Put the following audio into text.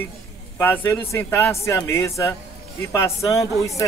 Fazê-los sentar-se à mesa e passando os